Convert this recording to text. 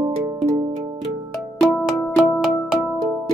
(no speech)